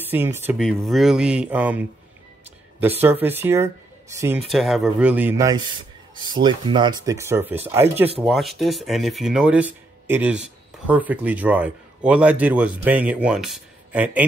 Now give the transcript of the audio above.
Seems to be really, the surface here seems to have a really nice, slick, non-stick surface. I just washed this, and if you notice, it is perfectly dry. All I did was bang it once, and